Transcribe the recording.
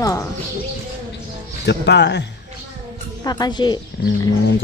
Chụp ba ấy. Ba cái gì? Ừ.